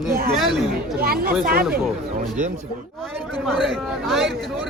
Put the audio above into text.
போய் சொல்லு போ. அவன் ஜேம்ஸ். 1100, 1100.